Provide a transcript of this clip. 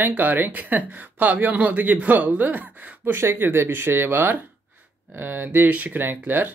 Rengarenk pavyon modu gibi oldu. Bu şekilde bir şey var. Değişik renkler.